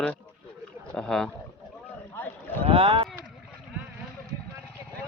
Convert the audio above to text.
হ্যাঁ।